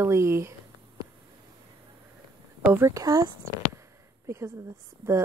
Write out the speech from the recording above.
Really overcast because of the